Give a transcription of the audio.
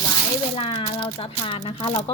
ไว้เวลาเราจะทานนะคะ เราก็